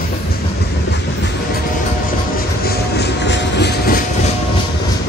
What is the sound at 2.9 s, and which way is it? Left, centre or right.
Train, left.